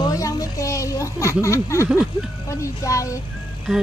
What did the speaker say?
ยังไม่แก่อยู่ ก็ดีใจ